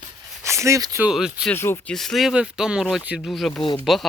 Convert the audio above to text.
Слив, ці жовті сливи в тому році дуже було багато.